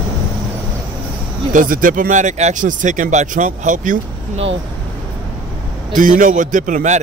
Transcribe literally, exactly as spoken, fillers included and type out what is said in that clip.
Does the diplomatic actions taken by Trump help you? No. Do you know what diplomatic